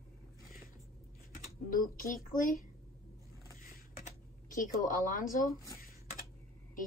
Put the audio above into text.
Luke Kuechly, Kiko Alonso,